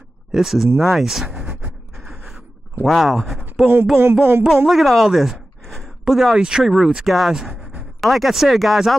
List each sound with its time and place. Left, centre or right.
0.3 s speech: centre
2.0 s gasp: centre
2.8 s speech: centre
3.9 s a sound: right
4.6 s speech: centre